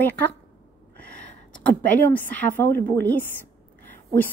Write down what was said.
ضيقه تقب عليهم الصحافة والبوليس.